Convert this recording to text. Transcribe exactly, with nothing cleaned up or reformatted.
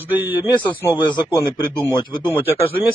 Месяц новые законы придумывать, выдумывать. Я каждый месяц.